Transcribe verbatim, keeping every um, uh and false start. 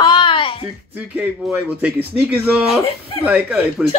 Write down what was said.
two K boy will take his sneakers off. Like, uh, he put his